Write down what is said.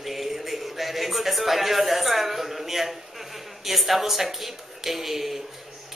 la herencia española, claro. Colonial. Y estamos aquí porque